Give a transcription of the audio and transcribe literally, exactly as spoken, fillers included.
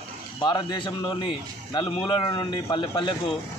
భారతదేశంలోని నలుమూలల నుండి పల్లె పల్లెకు.